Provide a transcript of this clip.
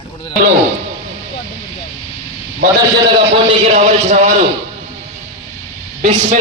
మొదటి జతగా పోటీకి రావాల్సిన వారు. బిస్మిల్.